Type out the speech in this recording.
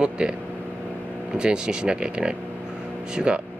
持って前進しなきゃいけない。主が。